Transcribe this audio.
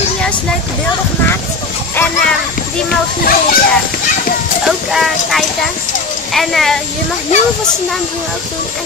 Video's, leuke beelden gemaakt. En die mogen jullie ook kijken. En je mag nu alvast een duimpje omhoog doen. En